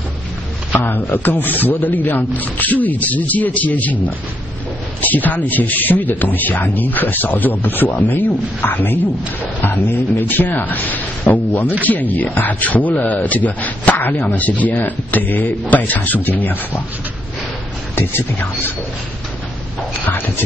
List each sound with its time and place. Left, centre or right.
0.7 s speech: left
17.9 s speech: left